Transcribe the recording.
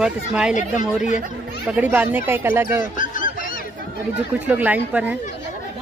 बहुत स्माइल एकदम हो रही है। पगड़ी बांधने का एक अलग, अभी जो कुछ लोग लाइन पर हैं।